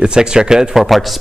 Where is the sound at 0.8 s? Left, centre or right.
Centre.